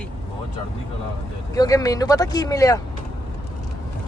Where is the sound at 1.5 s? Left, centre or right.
Centre.